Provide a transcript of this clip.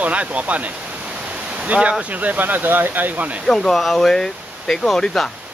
哪会大板的？你这个伤细板，那就爱彼款的。用过后回地管予你炸。